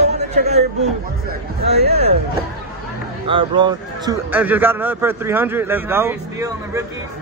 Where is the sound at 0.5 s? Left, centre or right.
Right.